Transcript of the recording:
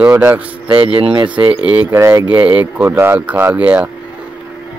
दो डक्स थे जिनमें से एक रह गया, एक को डॉग खा गया।